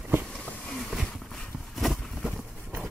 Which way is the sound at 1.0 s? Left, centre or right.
Centre.